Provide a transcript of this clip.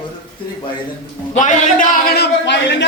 ഒത്തിരി violent. Violent ആകണം, violent.